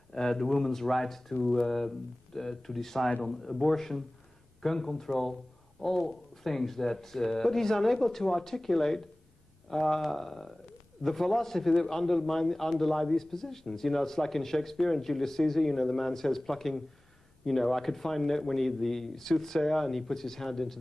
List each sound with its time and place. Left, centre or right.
0.1 s a man's voice: centre